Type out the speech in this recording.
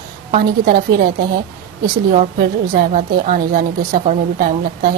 पानी की तरफ ही रहते हैं इसलिए, और फिर ज़ाहिर बात है आने जाने के सफ़र में भी टाइम लगता है।